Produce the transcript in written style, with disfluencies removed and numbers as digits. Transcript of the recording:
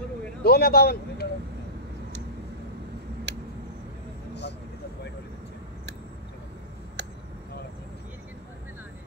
2 में 52।